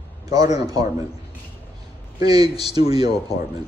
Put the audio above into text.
Garden apartment. Big studio apartment.